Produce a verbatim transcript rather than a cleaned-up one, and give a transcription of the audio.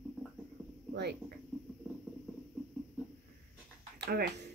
Like, okay.